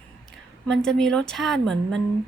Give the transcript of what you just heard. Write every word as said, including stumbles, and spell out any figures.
มันจะมีรสชาติเหมือนมัน